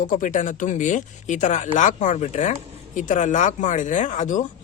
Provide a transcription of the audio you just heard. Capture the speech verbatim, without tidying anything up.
ಕೋಕೋಪೀಟನ್ನು ತುಂಬಿ ಈ ಥರ ಲಾಕ್ ಮಾಡಿಬಿಟ್ರೆ, ಈ ಥರ ಲಾಕ್ ಮಾಡಿದರೆ ಅದು.